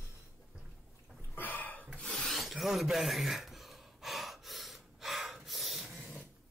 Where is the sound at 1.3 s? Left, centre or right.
Left.